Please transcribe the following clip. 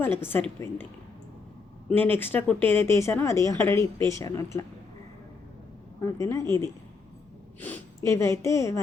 వాళ్ళకు సరిపోయింది. నేను ఎక్స్ట్రా కుట్టు ఏదైతే వేసానో అది ఆల్రెడీ ఇప్పేసాను అట్లా. ఓకేనా? ఇవైతే.